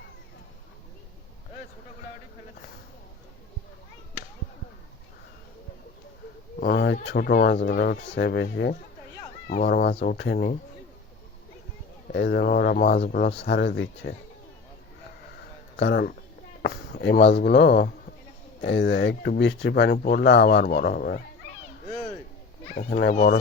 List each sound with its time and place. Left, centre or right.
6.6 s speech: left
12.0 s speech: left
15.8 s speech: left
22.8 s speech: left